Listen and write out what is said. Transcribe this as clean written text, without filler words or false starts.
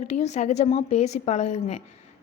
சகஜமாக பேசி பழகுங்க.